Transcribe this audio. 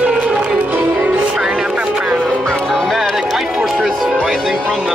Dramatic Ice Fortress rising from the